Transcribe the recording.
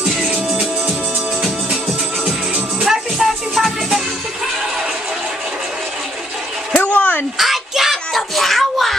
Who won? I got the power!